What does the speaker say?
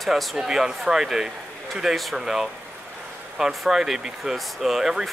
Test will be on Friday, 2 days from now. On Friday, because every